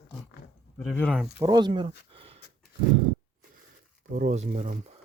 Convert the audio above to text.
Так, перевіряємо по розмірам. По розмірам.